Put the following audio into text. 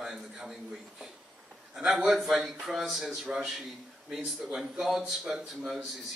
In the coming week. And that word Vayikra, says Rashi, means that when God spoke to Moses,